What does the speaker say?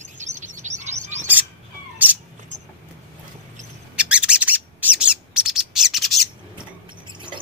(no speech)